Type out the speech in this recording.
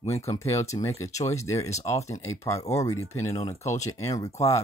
When compelled to make a choice, there is often a priority depending on the culture and requirements.